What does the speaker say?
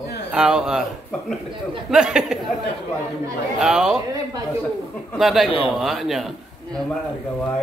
Au ah. Au. Nadai ngawa nya. Selamat Hari Gawai.